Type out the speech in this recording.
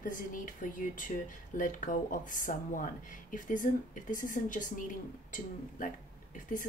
There's a need for you to let go of someone. If this isn't just needing to, like, if this